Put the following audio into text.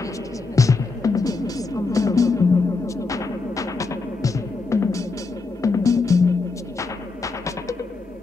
(no speech)